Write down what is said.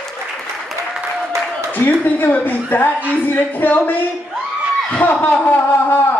Do you think it would be that easy to kill me? Ha ha ha ha ha!